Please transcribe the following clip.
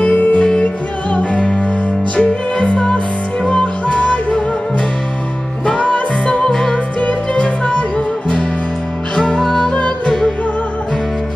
Jesus, you are higher, my soul's deep desire. Hallelujah.